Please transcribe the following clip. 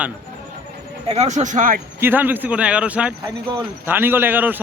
1160। কি ধান বিক্রি করেন? 1160। ধানিগোল। ধানিগোল 11।